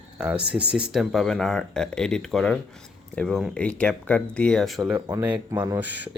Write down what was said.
System পাবেন আর edit করার। এবং এই ক্যাপকাট দিয়ে আসলে অনেক মানুষ।